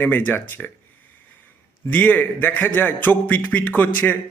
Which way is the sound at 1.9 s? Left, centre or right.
Left.